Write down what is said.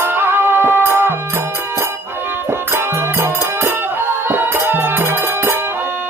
(no speech)